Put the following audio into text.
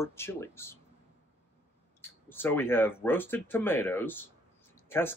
Chilies. So we have roasted tomatoes,